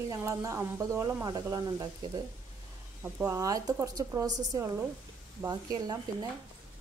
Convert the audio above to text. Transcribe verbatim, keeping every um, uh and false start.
ഞങ്ങളന്ന് അമ്പതോളം അടകളാണ് ഉണ്ടാക്കിയത്. അപ്പോൾ ആദ്യത്തെ കുറച്ച് പ്രോസസ്സേ ഉള്ളൂ, ബാക്കിയെല്ലാം പിന്നെ.